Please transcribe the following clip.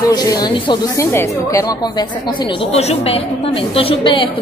Sou Jeane, sou do Sindesp. Quero uma conversa com o senhor. Doutor Gilberto também. Doutor Gilberto,